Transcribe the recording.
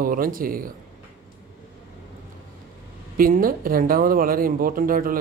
ചെയ്യുക. പിന്നെ രണ്ടാമത് വളരെ ഇമ്പോർട്ടന്റ് ആയിട്ടുള്ള